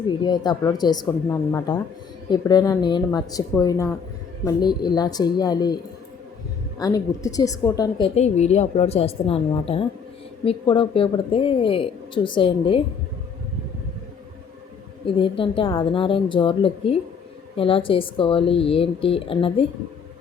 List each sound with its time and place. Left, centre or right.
0.3 s a woman's voice: centre
6.7 s a woman's voice: centre
15.0 s a woman's voice: centre